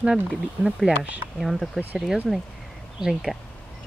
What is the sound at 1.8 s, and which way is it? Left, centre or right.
Speech, centre.